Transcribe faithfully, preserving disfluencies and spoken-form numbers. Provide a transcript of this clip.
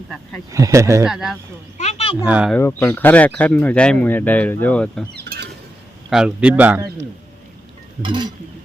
વરસાદ આવતો હોય. હા, એવો પણ ખરેખર નું જામ્યું એ ડાયરો જોવો તો કાળું ડિબાંગ.